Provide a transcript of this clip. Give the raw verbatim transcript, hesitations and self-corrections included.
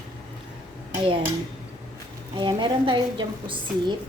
Ayan. Ayan, meron tayo dyan pusit.